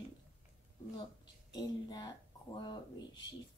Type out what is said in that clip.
Looked in the coral reef. She